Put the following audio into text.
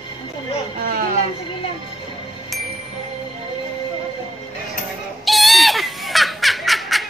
Sige lang, sige lang.